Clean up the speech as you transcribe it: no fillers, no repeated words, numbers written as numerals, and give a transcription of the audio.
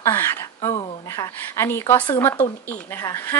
อาดอะเออนะคะ อันนี้ก็ซื้อมาตุนอีกนะคะ